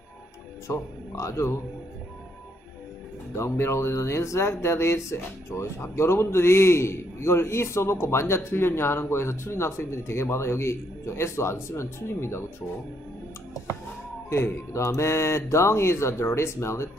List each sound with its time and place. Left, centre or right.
0.7 s speech: left
3.3 s speech: left
14.3 s speech: left